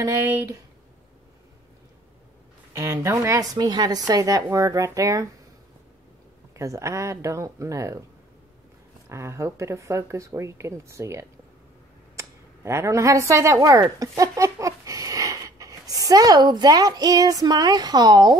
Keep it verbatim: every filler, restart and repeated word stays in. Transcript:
Lemonade. And don't ask me how to say that word right there, because I don't know. I hope it'll focus where you can see it. But I don't know how to say that word. So that is my haul.